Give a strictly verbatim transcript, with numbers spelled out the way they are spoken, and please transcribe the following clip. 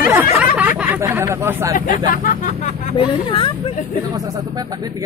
Kita anak kosan, beda. Bedanya apa? Kita kosan satu petak, dia tiga.